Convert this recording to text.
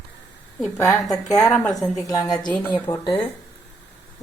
இப்போ இந்த கேரமல் செஞ்சுக்கலாங்க. ஜீனியை போட்டு.